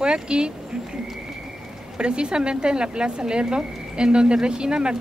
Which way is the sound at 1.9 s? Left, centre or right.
Right.